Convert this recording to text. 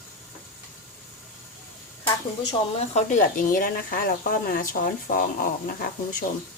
ค่ะคุณผู้ชมเมื่อเขาเดือดอย่างนี้แล้วนะคะ เราก็มาช้อนฟองออกนะคะ คุณผู้ชม